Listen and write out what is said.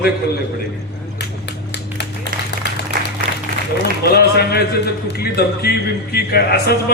खोलने पडेंगे. त्यामुळे मला सांगायचं तर कुठली धमकी बिमकी काय असाच.